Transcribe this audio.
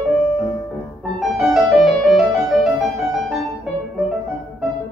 (no speech)